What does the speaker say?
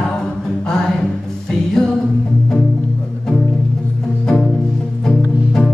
How I feel.